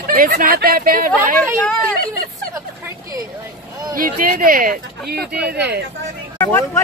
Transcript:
It's not that bad, right? You're thinking it's a cricket. Like, oh. You did it. You did it. What?